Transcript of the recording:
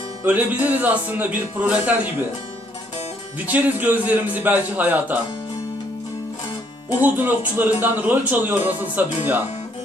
Ölebiliriz aslında bir proleter gibi. Dikeriz gözlerimizi belki hayata. Uhud'un okçularından rol çalıyor nasılsa dünya.